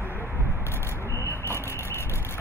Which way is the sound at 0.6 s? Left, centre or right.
Left.